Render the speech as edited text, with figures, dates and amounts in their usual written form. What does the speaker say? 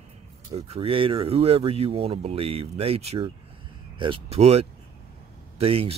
The creator, whoever you want to believe, nature has put things